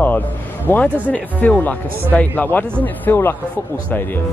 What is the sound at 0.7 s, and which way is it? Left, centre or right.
Speech, left.